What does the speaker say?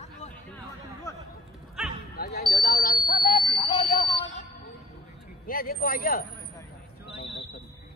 Đánh nhanh đứa đâu lên. Nghe tiếng còi chưa?